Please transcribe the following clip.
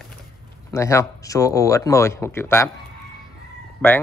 Này không, Shure UX10 1,8 triệu. Bán.